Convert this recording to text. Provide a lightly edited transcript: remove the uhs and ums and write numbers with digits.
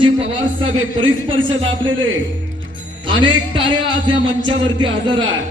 पवार साहेब हे परिस्पर्श लाभलेले अनेक तारे आज या मंचावरती हजर आहे.